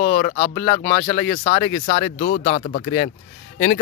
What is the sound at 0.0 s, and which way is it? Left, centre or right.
Speech, left.